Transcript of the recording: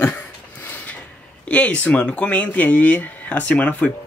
E é isso, mano. Comentem aí. A semana foi